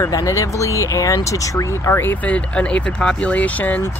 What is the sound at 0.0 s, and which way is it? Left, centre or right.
Speech, left.